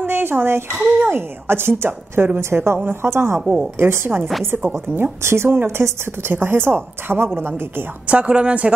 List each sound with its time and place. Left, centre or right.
0.0 s a sound: right
1.0 s a woman's voice: right
4.2 s a woman's voice: centre
4.5 s a woman's voice: right
5.2 s a woman's voice: right
5.6 s a woman's voice: right
8.1 s a woman's voice: right